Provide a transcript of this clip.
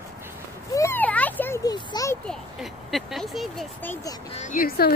I so excited. I so excited, Mama. You're so